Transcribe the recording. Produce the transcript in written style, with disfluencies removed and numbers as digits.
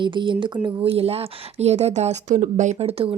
ఇది ఎందుకు నువ్వు ఇలా ఏదో దాస్తూ భయపడుతూ?